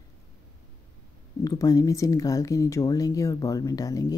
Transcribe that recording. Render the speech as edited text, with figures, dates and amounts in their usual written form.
इनको पानी में से निकाल के निचोड़ लेंगे और बाउल में डालेंगे।